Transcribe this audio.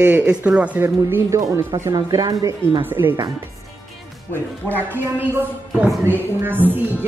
Esto lo hace ver muy lindo, un espacio más grande y más elegante. Bueno, por aquí, amigos, compré una silla.